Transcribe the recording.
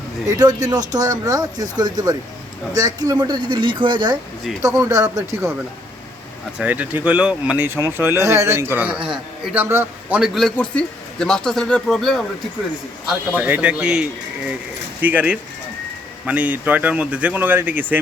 এটাও যদি নষ্ট হয় আমরা চেঞ্জ করে দিতে পারি। কিন্তু 1 কিলোমিটার যদি লিক হয়ে যায় তখন ওটা আর আপনার ঠিক হবে না। আচ্ছা, এটা ঠিক হইলো, মানে সমস্যা হইলেও রিপেয়ারিং করা যায়। হ্যাঁ, এটা আমরা অনেকগুলো করছি যে master cylinder problem আমরা ঠিক করে দিছি। আরেকটা এটা কি গাড়ির, মানে টয়োটার মধ্যে যে কোনো গাড়িতে কি সেম?